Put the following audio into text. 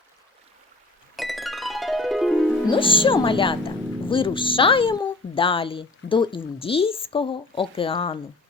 Ну що, малята, вирушаємо далі до Індійського океану.